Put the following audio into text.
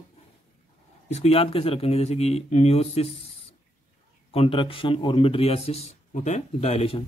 इसको याद कैसे रखेंगे, जैसे कि मियोसिस कॉन्ट्रैक्शन और मिड्रियासिस होता है डायलेशन।